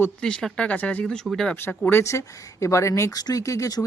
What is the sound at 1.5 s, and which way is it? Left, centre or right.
Speech, left.